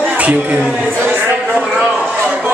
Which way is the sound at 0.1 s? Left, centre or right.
Right.